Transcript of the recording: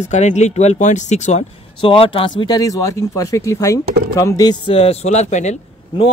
Currently 12.61. So our transmitter is working perfectly fine from this solar panel. No.